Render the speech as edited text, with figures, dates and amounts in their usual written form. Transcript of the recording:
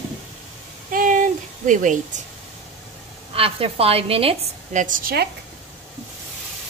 And we wait. After 5 minutes, let's check.